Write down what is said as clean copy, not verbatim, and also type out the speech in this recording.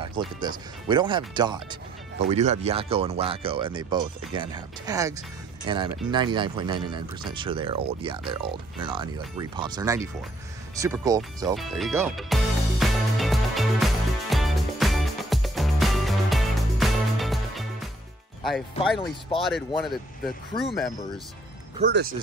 Look at this. We don't have Dot, but we do have Yakko and Wakko, and they both, again, have tags, and I'm 99.99% sure they are old. Yeah, they're old. They're not any like repops. They're 94. Super cool. So there you go. I finally spotted one of the crew members. Curtis is